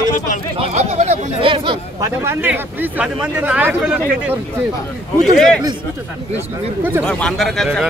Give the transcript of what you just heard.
10 మంది నాయకులు అందరూ కలిసి.